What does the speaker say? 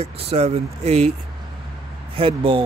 6, 7, 8 head bulb.